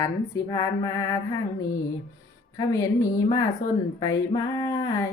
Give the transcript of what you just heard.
นสิผ่านมาทางนี้ เขมรหนีมาส้นไปมา